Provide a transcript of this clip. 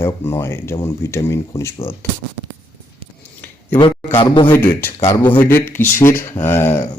নয়, যেমন ভিটামিন, খনিজ পদার্থ। এবার কার্বোহাইড্রেট। কার্বোহাইড্রেট কিসের?